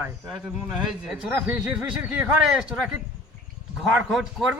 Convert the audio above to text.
তাই তো মনে হয়েছে। তোরা ফিসির ফিসির কি করিস? তোরা কি ঘর খোঁজ করবি?